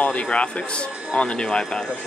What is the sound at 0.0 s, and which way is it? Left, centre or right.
Speech, left.